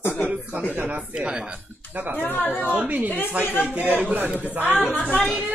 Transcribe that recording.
作る感じじゃなくて、なんか、コンビニに割いていけれるぐらいのデザインを作りたい。